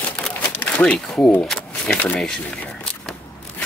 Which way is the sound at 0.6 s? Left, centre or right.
Centre.